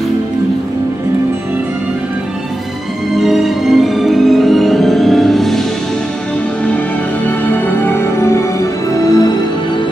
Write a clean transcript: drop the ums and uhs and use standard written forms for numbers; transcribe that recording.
(no speech)